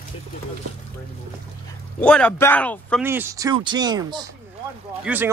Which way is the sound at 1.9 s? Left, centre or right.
Centre.